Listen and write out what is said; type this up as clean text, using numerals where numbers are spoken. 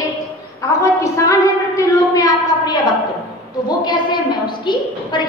अगर कोई किसान है मृत्यु लोक में आपका प्रिय भक्त, तो वो कैसे है, मैं उसकी।